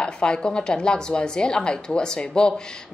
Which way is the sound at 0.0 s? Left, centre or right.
Left.